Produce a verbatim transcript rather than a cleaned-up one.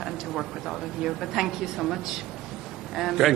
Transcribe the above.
And to work with all of you. But thank you so much. Um, Thank.